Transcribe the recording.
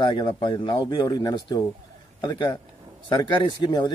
ಆಗ್ಯದಪ್ಪ, ಇದು ನಾವು ಭೀ ಅವ್ರಿಗೆ ನೆನೆಸ್ತೇವೆ. ಅದಕ್ಕೆ ಸರ್ಕಾರಿ ಸ್ಕೀಮ್ ಯಾವುದೇ.